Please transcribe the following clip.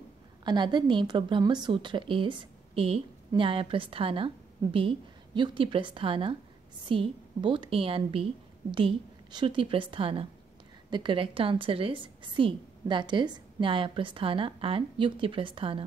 Another name for Brahma Sutra is A. Nyaya Prasthana, B. Yukti Prasthana, C. Both A and B, D. Shruti Prasthana. The correct answer is C, that is Nyaya Prasthana and Yukti Prasthana.